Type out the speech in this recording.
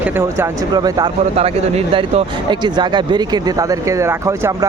খেতে হচ্ছে আইনশৃঙ্খলা বাহিনী। তারপরে তারা কিন্তু নির্ধারিত একটি জায়গায় ব্যারিকেড দিয়ে তাদেরকে রাখা হয়েছে। আমরা।